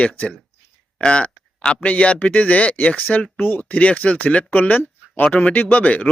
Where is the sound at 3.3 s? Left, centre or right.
Left.